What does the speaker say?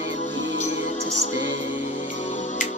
Am here to stay.